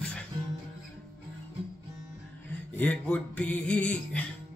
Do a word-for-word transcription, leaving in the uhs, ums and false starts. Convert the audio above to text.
It would be.